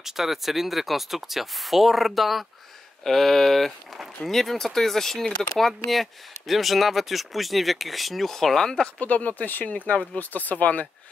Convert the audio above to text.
Cztery cylindry, konstrukcja Forda. Nie wiem, co to jest za silnik dokładnie. Wiem, że nawet już później w jakichś New Hollandach podobno ten silnik nawet był stosowany.